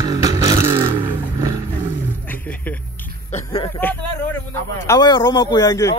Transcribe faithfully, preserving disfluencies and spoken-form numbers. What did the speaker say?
Abayo Roma kuyange.